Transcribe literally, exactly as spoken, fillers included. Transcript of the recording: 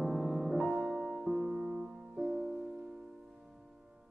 (no speech)